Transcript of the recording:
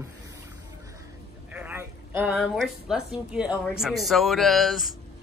Alright. Let's get over Some here. sodas.